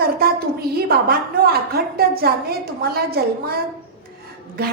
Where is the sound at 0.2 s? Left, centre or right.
Right.